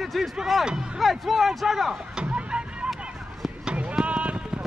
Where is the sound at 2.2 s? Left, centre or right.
Right.